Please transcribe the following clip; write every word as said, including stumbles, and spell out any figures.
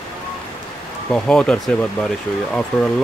बहुत अरसे बाद बारिश हुई है, आफ्टर।